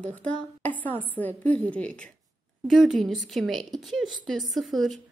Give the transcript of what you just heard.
Əsası bölürük. Gördüyünüz kimi 2 üstü 0.